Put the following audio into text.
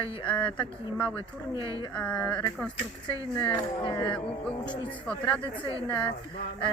Taki mały turniej rekonstrukcyjny, łucznictwo tradycyjne.